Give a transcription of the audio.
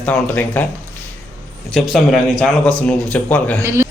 ఉంటుంది. ఇంకా చెప్తా మీరు నీ ఛానల్ కోసం నువ్వు చెప్పుకోవాలి కదా.